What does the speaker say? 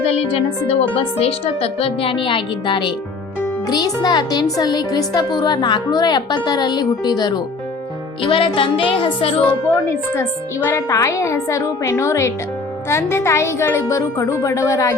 ಜನಿಸಿದ ಒಬ್ಬ ಶ್ರೇಷ್ಠ ತತ್ವಜ್ಞಾನಿಯಾಗಿದ್ದಾರೆ. ಗ್ರೀಸ್ನ ಅಥೆನ್ಸಲ್ಲಿ ಕ್ರಿಸ್ತಪೂರ್ವ 470ರಲ್ಲಿ ಹುಟ್ಟಿದರು. ಇವರ ತಂದೆಯ ಹೆಸರು ಸೋಫೋನಿಸ್ಕಸ್, ಇವರ ತಾಯಿಯ ಹೆಸರು ಪೆನೋರೇಟ್. ತಂದೆ ತಾಯಿಗಳಿಬ್ಬರು ಕಡು ಬಡವರಾಗಿ.